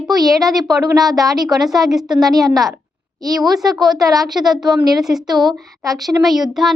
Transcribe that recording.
ఏడాది పొడవునా దాడి కొనసాగిస్తుందని అన్నారు. ఈ ఊసకోత రాక్షసత్వం నిరసిస్తూ తక్షణమే యుద్ధాన్ని.